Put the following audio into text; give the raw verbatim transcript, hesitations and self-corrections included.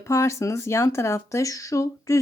Yaparsınız. Yan tarafta şu düz.